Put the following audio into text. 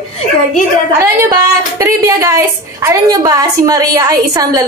Gagi, Alam nyo ba, trivia guys, alam nyo ba si Maria ay isang lalaki?